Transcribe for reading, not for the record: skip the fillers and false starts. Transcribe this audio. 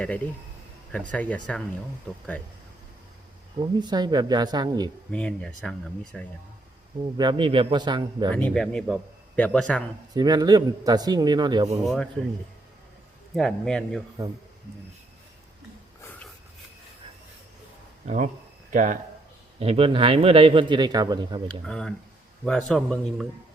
ได้ดิ คันใส่ยาสั่งนี่ โอ้ ตกไกล โอ้ มีใส่แบบยาสั่งอีก แม่น ยาสั่งก็มีใส่กัน โอ้ แบบนี้แบบบ่สั่ง แบบ อันนี้แบบนี้แบบบ่สั่ง สิแม่นลืมตาซิ่งนี่เนาะ เดี๋ยวเบิ่ง โอ้ย ซุ่มนี่ ย่านแม่นอยู่ ครับ เอา กะให้เพิ่นหาย มื้อใดเพิ่นสิได้กลับบัดนี้ครับอาจารย์ ว่าซ่อมเบิ่งอีกมื้อ